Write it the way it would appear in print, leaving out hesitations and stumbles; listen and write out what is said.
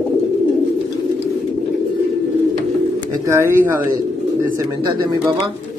Esta es hija del semental de mi papá.